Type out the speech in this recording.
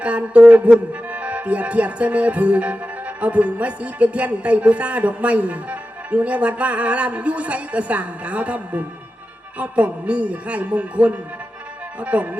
การโตบุญ เปรียบเทียบใส่แม่ผึ้ง เอาผึ้งมาสีเป็นเทียนไต้บูชาดอกไม้ อยู่ในวัดวาอาราม อยู่ไสก็ซ่าง ถ้าเฮาทำบุญ เฮาต้องมีค่ายมงคล เฮาต้องม